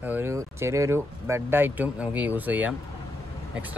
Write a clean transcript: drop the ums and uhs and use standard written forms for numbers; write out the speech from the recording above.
ഒരു ചെറിയൊരു ബെഡായിട്ടും നമുക്ക് യൂസ് ചെയ്യാം. എക്സ്ട്രാ.